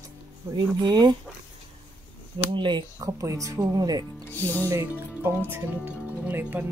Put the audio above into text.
Vawiin hi Lunglei khawpui chhung leh Lunglei kawng chhe lutuk Lunglei pan.